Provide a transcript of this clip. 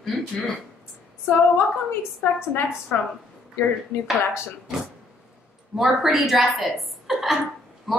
Mm-hmm. So what can we expect next from your new collection? More pretty dresses.